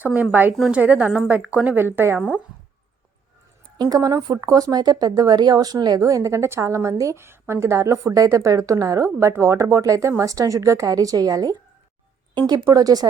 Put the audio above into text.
So మేము బయట నుంచి అయితే దండం పెట్టుకొని వెళ్ళిపోయాము. ఇంకా మనం ఫుడ్ కోసం అయితే పెద్ద వరి అవసరం లేదు, ఎందుకంటే చాలామంది మనకి దారిలో ఫుడ్ అయితే పెడుతున్నారు. But water bottle అయితే మస్ట్ అండ్ షుడ్గా క్యారీ చేయాలి. ఇంక ఇప్పుడు వచ్చేసరికి.